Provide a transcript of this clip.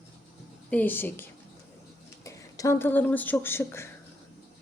Değişik. Çantalarımız çok şık.